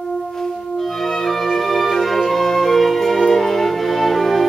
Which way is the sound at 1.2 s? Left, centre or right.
Centre.